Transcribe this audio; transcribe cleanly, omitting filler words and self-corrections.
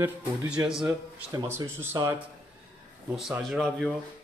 Uydu cihazı, işte masaüstü saat, nostalji radyo.